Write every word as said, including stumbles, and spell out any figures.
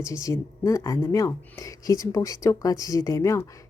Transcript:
지지는 않으며 기준봉 시초가 지지되며.